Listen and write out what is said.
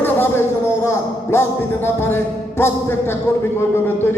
কোনোভাবে যেন ওরা ব্লক দিতে না পারে, প্রত্যেকটা কর্মীকে ওইভাবে তৈরি।